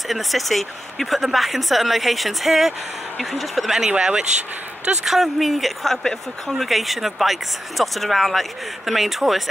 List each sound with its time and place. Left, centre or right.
0.1 s speech: centre
3.9 s speech: right
5.0 s speech: centre